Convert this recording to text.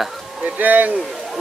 Bedeng.